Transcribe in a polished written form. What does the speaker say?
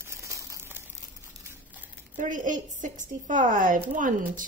38.65. 1,